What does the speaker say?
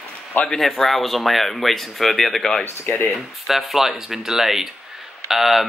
I've been here for hours on my own waiting for the other guys to get in. Their flight has been delayed.